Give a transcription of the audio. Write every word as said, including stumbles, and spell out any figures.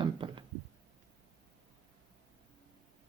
Tempel.